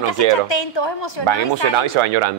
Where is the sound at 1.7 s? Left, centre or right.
Right.